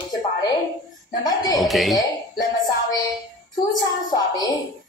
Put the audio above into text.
ဖြစ်ပါတယ်။နံပါတ်1အနေနဲ့လက်မစားပဲထူးခြားစွာပင်။